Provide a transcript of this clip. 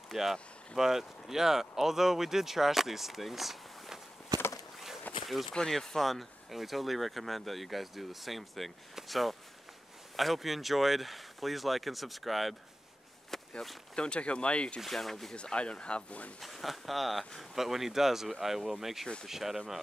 Yeah, but yeah, although we did trash these things, it was plenty of fun, and we totally recommend that you guys do the same thing. So, I hope you enjoyed. Please like and subscribe. Yep. Don't check out my YouTube channel because I don't have one. But when he does, I will make sure to shout him out.